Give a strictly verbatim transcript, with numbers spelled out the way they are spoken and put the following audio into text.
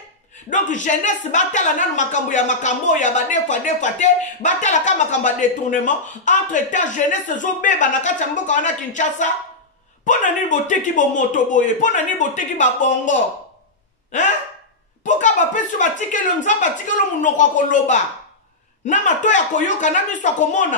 Donc jeunesse batala nanu makambo ya makambo oyo ya badefa defa te, batalaka makambo ya détournement. Entre temps jeunesse ezobeba na kati ya mboka wana Kinshasa. Mpo na nini boteki bomoto boye? Mpo na nini boteki babongo, hein? Mpo ka bapesi yo, batikeli yo, Nzambe atikeli yo monoko ya koloba, na mato ya koyoka, na miso ya komona.